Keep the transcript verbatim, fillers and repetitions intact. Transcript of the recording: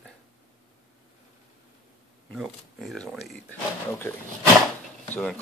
Nope, he doesn't want to eat. Okay. So then.